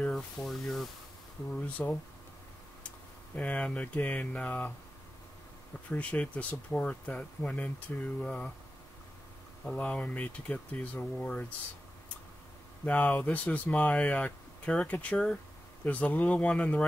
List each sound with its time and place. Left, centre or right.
0.1 s speech: centre
1.5 s speech: centre
3.3 s speech: centre
5.9 s speech: centre
9.7 s speech: centre
12.8 s speech: centre